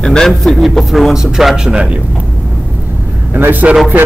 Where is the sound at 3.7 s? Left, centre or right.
Right.